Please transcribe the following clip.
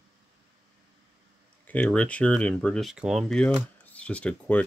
Okay, Richard in British Columbia. It's just a quick